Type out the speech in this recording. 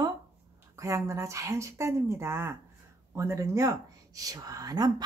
고향 누나 자연식단입니다. 오늘은요, 시원한